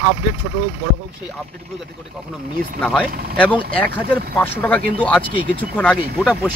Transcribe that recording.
Update ছোট হোক বড় হোক, সেই আপডেটগুলো যাতে করে কখনো মিস না হয়। এবং 1500 টাকা কিন্তু আজকেই কিছুক্ষণ আগেই গোটা।